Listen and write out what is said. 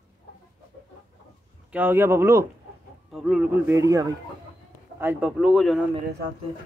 क्या हो गया बबलू? बबलू बिल्कुल बैठ गया भाई। आज बबलू को जो है ना मेरे हिसाब से।